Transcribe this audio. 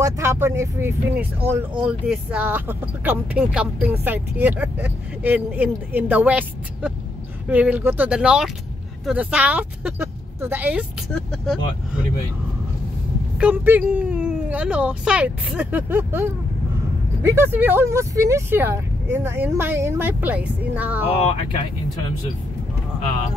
What happened if we finish all this camping site here in the west? We will go to the north, to the south, to the east. What? What do you mean? Camping ano sites. Because we almost finish here in my place in Oh, okay. In terms of